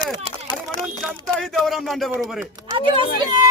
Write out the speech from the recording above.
आणि म्हणून जनता ही देवराम लांडे बरोबर आहे.